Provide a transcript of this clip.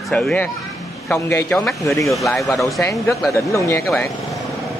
Sự ha, không gây chói mắt người đi ngược lại và độ sáng rất là đỉnh luôn nha các bạn.